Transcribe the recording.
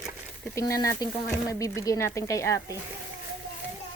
Titingnan natin kung ano mabibigay natin kay ate.